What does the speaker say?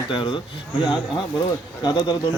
तयार होतात. म्हणजे आज हां बरोबर, आता त्याला दोन.